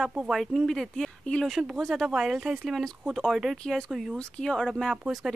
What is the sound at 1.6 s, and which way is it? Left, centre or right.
Speech, centre.